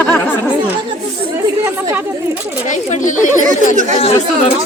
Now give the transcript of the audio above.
असं नसतं. जास्त.